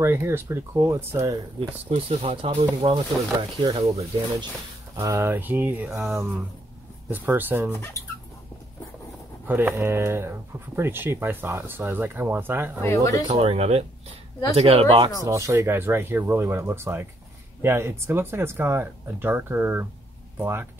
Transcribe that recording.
Right here is pretty cool. It's the exclusive Hot Topic. The wrong with it was back here. It had a little bit of damage. This person put it in for pretty cheap, I thought. So I was like, I want that. I love the coloring of it. I'll take it out of the box and I'll show you guys right here really what it looks like. Yeah, it looks like it's got a darker black